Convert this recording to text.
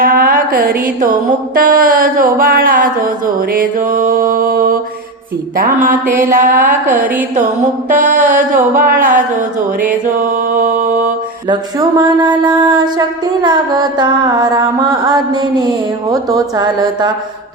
करीतो मुक्त जो बाळा जो जो रे जो. सीता मातेला करीतो मुक्त जो बाळा जो जो रे जो. लक्ष्मणाला शक्ती लागता, राम आज्ञेने होतो चालता.